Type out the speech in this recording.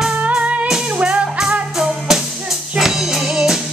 Well, I don't want your dream.